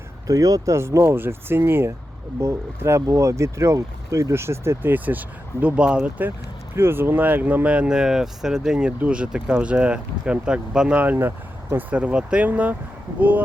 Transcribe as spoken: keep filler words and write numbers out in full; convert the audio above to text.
Toyota знову ж в ціні, бо треба було від трьох то й до шести тисяч додати. Плюс вона, як на мене, всередині дуже така вже, скажімо так, банальна, консервативна була.